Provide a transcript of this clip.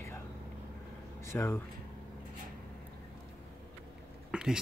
So this.